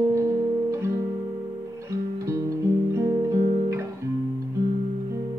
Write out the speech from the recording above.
(no speech)